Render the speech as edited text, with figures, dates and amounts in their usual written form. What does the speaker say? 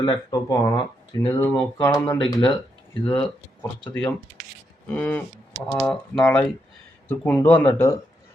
ലാപ്ടോപ്പാണ്. പിന്നെ ഇത് നോക്കുകയാണെന്നുണ്ടെങ്കിൽ ഇത് കുറച്ചധികം നാളായി ഇത് കൊണ്ടുവന്നിട്ട്.